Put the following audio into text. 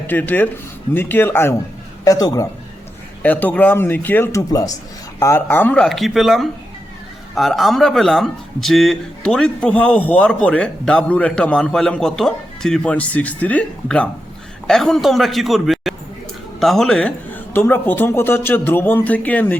নাইট্রেটের nickel ion এত গ্রাম, এত গ্রাম nickel 2+। আর আমরা কি পেলাম? আর আমরা পেলাম যে তড়িৎ প্রবাহ হওয়ার পরে ডাব্লুর একটা মান পাইলাম কত? 3.63 গ্রাম। এখন তোমরা কি করবে? তাহলে তোমরা প্রথম কথা হচ্ছে দ্রবণ থেকে।